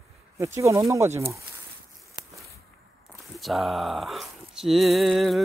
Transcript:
찍어 놓는 거지 뭐. 자, 찔.